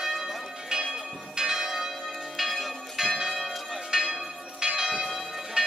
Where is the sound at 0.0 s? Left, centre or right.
Centre.